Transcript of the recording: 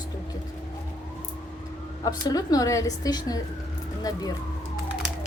Стукіт. Абсолютно реалістичний набір.